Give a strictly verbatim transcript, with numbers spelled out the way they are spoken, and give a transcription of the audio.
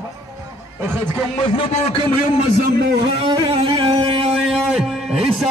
أختكم مثل ابوكم يما سموها.